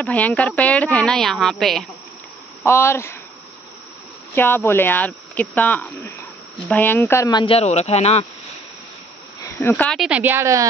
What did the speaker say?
भयंकर पेड़ थे ना यहाँ पे, और क्या बोले यार, कितना भयंकर मंजर हो रखा है ना। काटी थे ब्याड़।